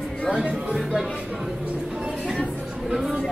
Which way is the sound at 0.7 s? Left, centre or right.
Centre.